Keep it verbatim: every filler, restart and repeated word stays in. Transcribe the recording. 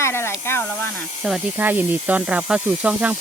ได้หลายเก้าแล้วว่านะ สวัสดีค่ะยินดีต้อนรับเข้าสู่ช่องช่าง